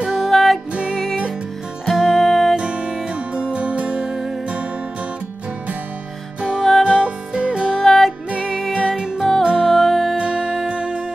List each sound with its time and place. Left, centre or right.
0.0 s music: centre
0.3 s music: centre
1.9 s music: centre
2.5 s music: right
4.0 s music: centre
6.8 s music: centre
7.8 s music: centre
8.7 s music: centre
9.7 s music: centre
10.1 s music: centre